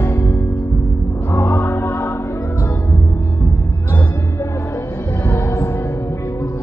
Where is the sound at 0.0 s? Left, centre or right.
Left.